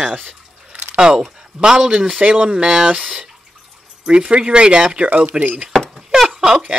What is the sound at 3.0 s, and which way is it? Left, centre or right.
Speech, right.